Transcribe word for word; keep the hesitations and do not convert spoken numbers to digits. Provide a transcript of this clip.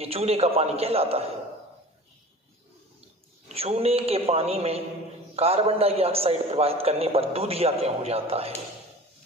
ये चूने का पानी कहलाता है। चूने के पानी में कार्बन डाइऑक्साइड प्रवाहित करने पर दूधिया क्यों हो जाता है?